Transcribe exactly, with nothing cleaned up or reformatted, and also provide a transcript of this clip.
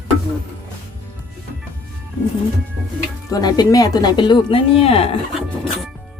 อือหือตัวไหนเป็นแม่ตัวไหนเป็นลูกนะเนี่ย